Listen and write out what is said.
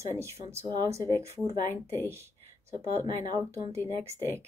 Wenn ich von zu Hause wegfuhr, weinte ich. Sobald mein Auto um die nächste Ecke